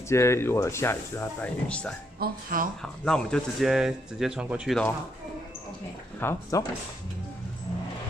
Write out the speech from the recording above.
接如果下雨就要带雨伞。哦，好。好，那我们就直接穿过去喽。好，OK。好，走。